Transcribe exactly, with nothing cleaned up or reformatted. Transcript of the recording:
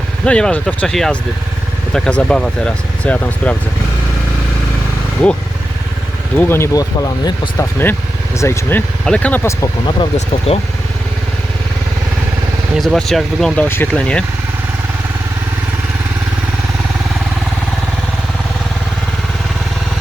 No nieważne, to w czasie jazdy. To taka zabawa teraz, co ja tam sprawdzę. Uh, długo nie był odpalany, postawmy, zejdźmy. Ale kanapa spoko, naprawdę spoko. No i zobaczcie, jak wygląda oświetlenie.